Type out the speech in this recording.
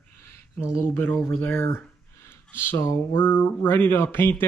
and a little bit over there. So we're ready to paint